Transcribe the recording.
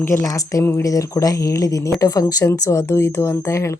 ನಿಮಗೆ last time ವಿಡಿಯೋದಲ್ಲಿ ಕೂಡ ಹೇಳಿದ್ದೀನಿ, ಫಂಕ್ಷನ್ಸು ಅದು ಇದು ಅಂತ.